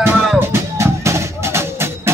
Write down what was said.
Hermano.